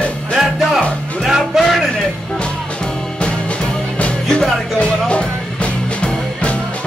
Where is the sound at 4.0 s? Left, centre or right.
Left.